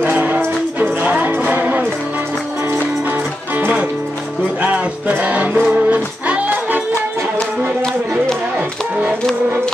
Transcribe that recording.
Good afternoon. Come on. Good afternoon. เอาวันนี้ก็ได้วันนี้แล้ว